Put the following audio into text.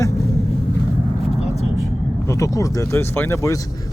Dwa coś. No to kurde, to jest fajne, bo jest.